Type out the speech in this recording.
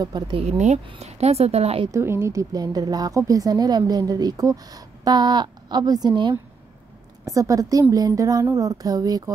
Seperti ini. Dan setelah itu ini di blender lah. Aku biasanya lek blender iku tak apa sini, seperti blender anu lor, gawe.